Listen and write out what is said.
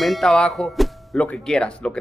Comenta abajo lo que quieras, lo que